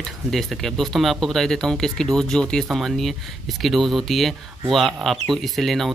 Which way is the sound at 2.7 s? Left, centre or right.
Centre.